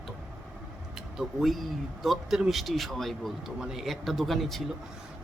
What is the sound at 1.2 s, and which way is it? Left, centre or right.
Speech, centre.